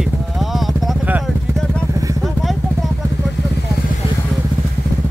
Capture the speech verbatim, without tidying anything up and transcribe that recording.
Ah, a placa de partida já, já vai comprar uma placa de partida top.